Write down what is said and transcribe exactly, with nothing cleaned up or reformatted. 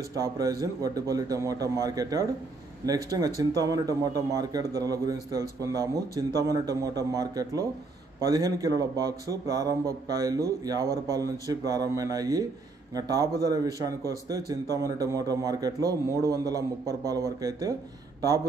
Top price in Vaddipalli tomato market yard. Next ఇంకా Chintamani tomato market ధరల గురించి తెలుసుకుందాము. చింతామణి టమోటా మార్కెట్లో పదిహేను కిలోల బాక్సు ప్రారంభ కాయలు యాభై రూపాయల నుంచి ప్రారంభమైనాయి. ఇంకా టాప్ ధర విషయానికి వస్తే చింతామణి టమోటా మార్కెట్లో మూడు వందల ముప్పై రూపాయల వరకు అయితే టాప్.